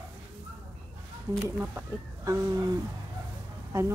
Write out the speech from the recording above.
Hindi mapait ang ano.